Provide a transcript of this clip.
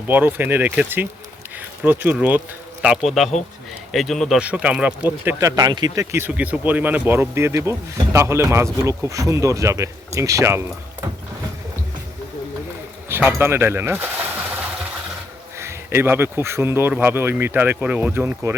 বরফ এনে রেখেছি, প্রচুর রোদ, তাপদাহ, এই জন্য দর্শক আমরা প্রত্যেকটা টাঙ্কিতে কিছু কিছু পরিমাণে বরফ দিয়ে দিব, তাহলে মাছগুলো খুব সুন্দর যাবে ইনশাআল্লাহ। সাবধানে ডাইলে না, এইভাবে খুব সুন্দরভাবে ওই মিটারে করে ওজন করে।